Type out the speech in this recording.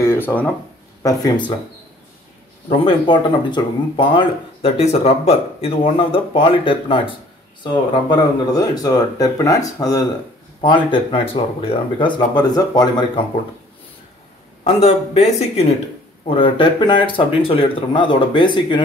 Use ஆகுதுன்னா பெர்ஃப்யூம்ஸில். ரொம்ப important அப்படின்னு சொல்லுவோம். பால், that is rubber. இது one of the polyterpenoids. So ரப்பருங்கிறது it's terpenoids, அது பாலிடெர்பினாய்ட்ஸில் வரக்கூடியது, because rubber is a polymeric compound. அந்த பேசிக் யூனிட் ஒரு டெர்பினாய்ட்ஸ் அப்படின்னு சொல்லி எடுத்துட்டோம்னா அதோட பேசிக் யூனிட்.